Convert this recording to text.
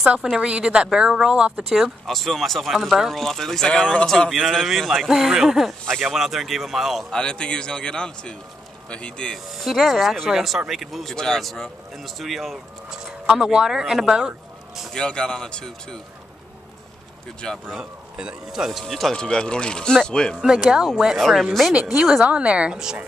Yourself whenever you did that barrel roll off the tube? I was feeling myself when I did the barrel roll off. At least I got on the tube, you know what I mean? Like, for real. Like, I went out there and gave it my all. I didn't think he was going to get on the tube, but he did. He did, actually. We got to start making moves, whether Good job, it's bro. In the studio, on the water, in a boat. Miguel got on a tube, too. Good job, bro. Yeah. And you're talking to a guy who don't even swim. Miguel went for a minute. He was on there.